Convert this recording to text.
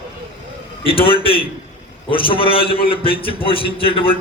ఇటువంటి వృషభరాజములను పెంచి పోషించేటువంటి.